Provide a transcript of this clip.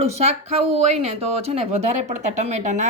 શાક ખાવું હોય ને તો છે ને વધારે પડતા ટમેટા ના.